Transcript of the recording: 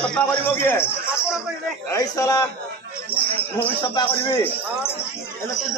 ସଫା କରିବ କିଏ? ଏଇ ଶଳା, ମୁଁ ବି ସଫା କରିବି। ହେଲେ ତୁ।